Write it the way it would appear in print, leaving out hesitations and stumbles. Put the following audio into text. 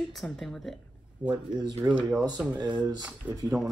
Shoot something with it. What is really awesome is if you don't want